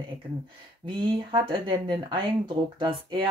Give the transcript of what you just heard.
Ecken. Wie hat er denn den Eindruck, dass er